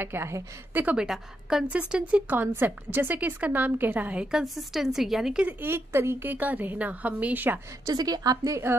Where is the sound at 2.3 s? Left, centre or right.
Right.